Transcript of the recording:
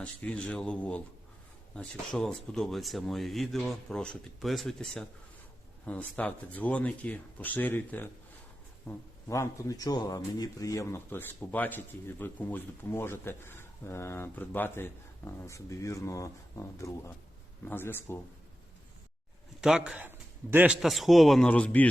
Значить, він же Ловол. Значить, якщо вам сподобається моє відео, прошу підписуйтеся, ставте дзвоники, поширюйте. Ну, вам то нічого, а мені приємно, хтось побачить і ви комусь допоможете придбати собі вірного друга. На зв'язку. Так, де ж та схована розбіжність?